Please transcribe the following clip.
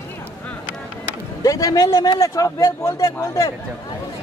देख देख, मेन ले छोड़, बोल देख, बोल देख।